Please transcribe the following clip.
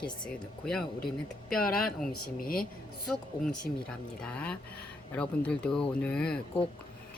개씩 넣고요. 우리는 특별한 옹심이 쑥 옹심이랍니다. 여러분들도 오늘 꼭